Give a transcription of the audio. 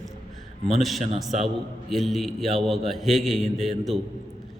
ಮನುಷ್ಯನ ಸಾವು ಎಲ್ಲಿ, ಯಾವಾಗ, ಹೇಗೆ ಇದೆ ಎಂದು.